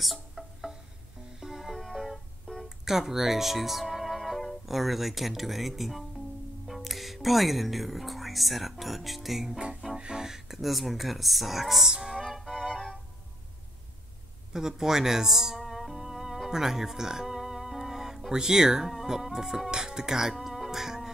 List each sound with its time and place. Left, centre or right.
0.0 s music: centre
2.0 s music: centre
2.8 s speech: centre
9.9 s music: right
10.2 s a sound: centre
10.6 s speech: centre
11.9 s music: right
12.2 s music: centre
12.7 s music: centre
14.5 s speech: centre
15.6 s music: centre
18.3 s speech: centre
19.7 s music: right